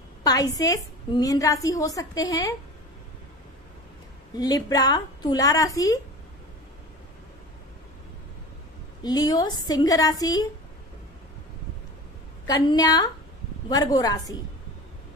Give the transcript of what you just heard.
Pisces mean राशि हो सकते हैं, लिब्रा तुला राशि, लियो सिंह राशि, कन्या वर्गो राशि।